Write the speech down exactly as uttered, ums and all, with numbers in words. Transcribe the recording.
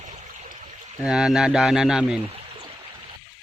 Na nadaanan namin.